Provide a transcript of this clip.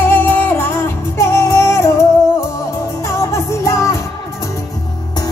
Pera, pero tao ba sila?